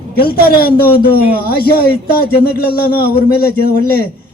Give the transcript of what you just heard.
ಗೆಲ್ತಾರೆ ಅನ್ನೋ ಒಂದು ಆಶಯ ಇತ್ತ. ಜನಗಳೆಲ್ಲನೂ ಅವ್ರ ಮೇಲೆ ಒಳ್ಳೆ.